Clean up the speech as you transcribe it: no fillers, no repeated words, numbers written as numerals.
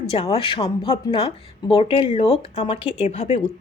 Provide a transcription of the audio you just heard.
যাওয়া সম্ভব না, বোটের লোক আমাকে এভাবে।